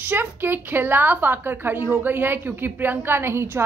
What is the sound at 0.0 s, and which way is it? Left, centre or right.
A woman's voice, right.